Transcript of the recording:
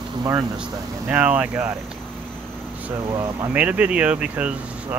to learn this thing, and now I got it. So I made a video because